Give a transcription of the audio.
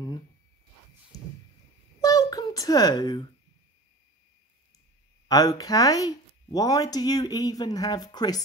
Welcome to. Okay, why do you even have Chris?